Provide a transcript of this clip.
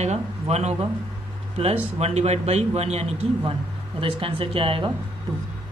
आएगा? 1 होगा, plus 1 divide by 1 यानी कि 1, मतलब इसका आंसर क्या आएगा? 2।